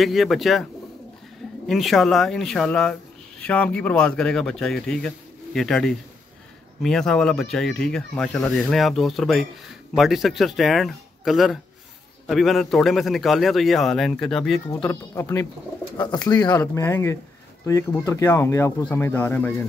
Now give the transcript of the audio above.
एक ये बच्चा है, इंशाल्लाह इंशाल्लाह शाम की परवाज़ करेगा बच्चा ये, ठीक है। ये टैडी मियाँ साहब वाला बच्चा है ये, ठीक है। माशाल्लाह देख लें आप दोस्त और भाई, body structure, stand, colour. अभी मैंने तोड़े में से निकाल लिया तो ये हाल है इनका। जब ये कबूतर अपनी असली हालत में आएंगे तो ये कबूतर क्या होंगे, आपको समझदार हैं भाईजान।